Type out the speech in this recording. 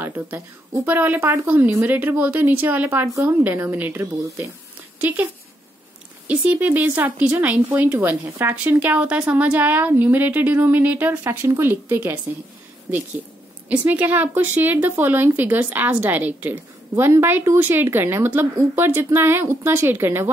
Part होता है। ऊपर वाले पार्ट को हम न्यूमरेटर बोलते हैं, नीचे वाले पार्ट को हम डेनोमिनेटर बोलते हैं, ठीक है। इसी पे बेस्ड आपकी जो 9.1 है, फ्रैक्शन क्या होता है समझ आया, numerator denominator, fraction को लिखते कैसे हैं। देखिए इसमें क्या है, आपको shade the following figures as directed, 1/2 shade करना है, मतलब ऊपर जितना है उतना शेड करना है।